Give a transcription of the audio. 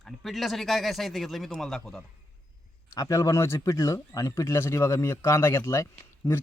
आणि पिठल्यासाठी काय काय साहित्य घेतलं मी तुम्हाला दाखवतो आता. आपल्याला बनवायचं पिठलं आणि पिठल्यासाठी बघा मी एक कांदा घेतला आहे, मिरची.